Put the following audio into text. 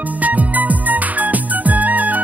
(no speech)